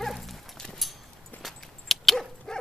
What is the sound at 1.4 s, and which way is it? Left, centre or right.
Dog, centre.